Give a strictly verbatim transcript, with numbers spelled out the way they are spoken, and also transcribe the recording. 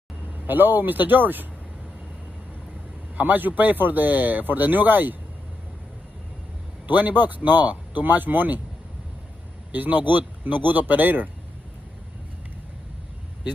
Hello, Mister George. How much you pay for the for the new guy? twenty bucks? No, too much money. He's no good, no good operator. He's